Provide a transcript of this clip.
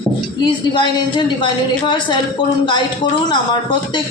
Please divine angel, divine universe, help করুন, guide করুন আমার প্রত্যেক।